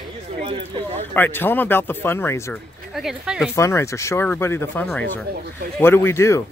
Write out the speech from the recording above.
Pretty cool. All right, tell them about the fundraiser. Okay, the fundraiser. The fundraiser. Show everybody the fundraiser. What do we do?